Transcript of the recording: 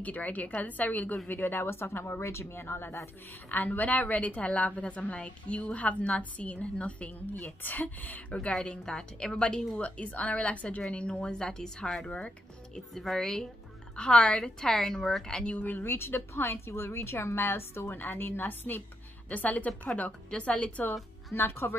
It right here, because it's a really good video that was talking about Regimi and all of that. And when I read it, I laughed because I'm like, you have not seen nothing yet regarding that. Everybody who is on a relaxer journey knows that it's hard work. It's very hard, tiring work, and you will reach the point, you will reach your milestone, and in a snip, just a little product, just a little not cover.